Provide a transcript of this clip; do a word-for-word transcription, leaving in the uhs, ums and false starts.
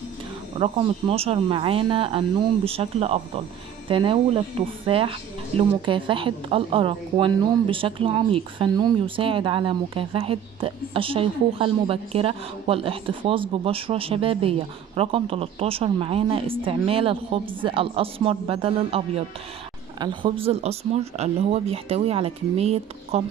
رقم اتناشر معانا النوم بشكل أفضل. تناول التفاح لمكافحة الأرق والنوم بشكل عميق، فالنوم يساعد على مكافحة الشيخوخة المبكرة والاحتفاظ ببشرة شبابية. رقم تلتاشر معانا استعمال الخبز الأسمر بدل الأبيض. الخبز الأسمر اللي هو بيحتوي على كمية قمح.